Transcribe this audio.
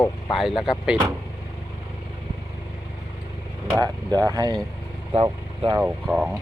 กไปแล้วก็ปิด และเดี๋ยวให้เจ้าของ